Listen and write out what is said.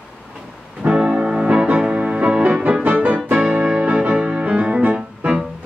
(no speech)